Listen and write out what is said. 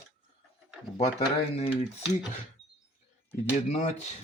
В батарейний відсік під'єднати.